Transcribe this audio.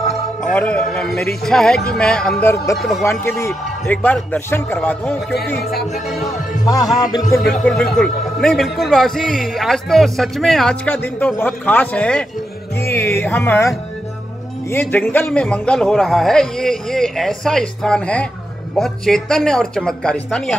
और मेरी इच्छा है कि मैं अंदर दत्त भगवान के भी एक बार दर्शन करवा दूं, क्योंकि हाँ हाँ बिल्कुल बिल्कुल बिल्कुल नहीं बिल्कुल बासी, आज तो सच में आज का दिन तो बहुत खास है कि हम ये जंगल में मंगल हो रहा है। ये ऐसा स्थान है, बहुत चैतन्य और चमत्कारी स्थान।